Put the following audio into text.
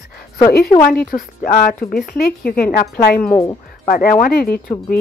So if you want it to be sleek, you can apply more, but I wanted it to be